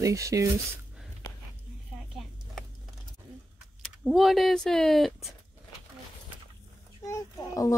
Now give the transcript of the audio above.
These shoes. What is it? A little.